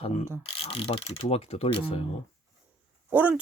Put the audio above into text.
한 바퀴, 두 바퀴 더 돌렸어요. 오른쪽.